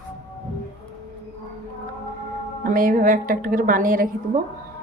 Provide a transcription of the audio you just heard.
আমি এইভাবে একটা একটা করে বানিয়ে রেখে দেবো।